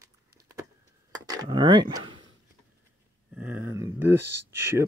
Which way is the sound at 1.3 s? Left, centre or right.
Centre.